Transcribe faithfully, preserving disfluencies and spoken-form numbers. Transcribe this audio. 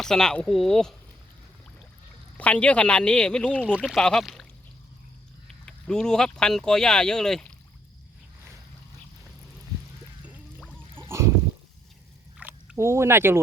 กษณะโอ้โห พันเยอะขนาดนี้ไม่รู้หลุดหรือเปล่าครับ ดูดูครับพันกอหญ้าเยอะเลย โอ้ยน่าจะหลุด